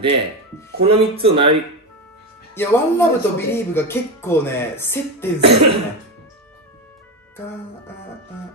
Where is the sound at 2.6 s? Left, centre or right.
Centre.